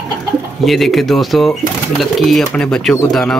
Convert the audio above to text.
ये देखिए दोस्तों, लक्की अपने बच्चों को दाना।